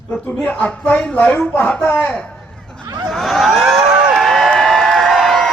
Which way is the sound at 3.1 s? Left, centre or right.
Centre.